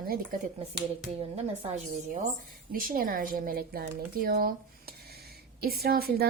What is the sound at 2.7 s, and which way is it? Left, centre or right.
A woman's voice, right.